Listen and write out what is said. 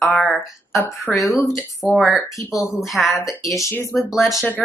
are approved for people who have issues with blood sugar.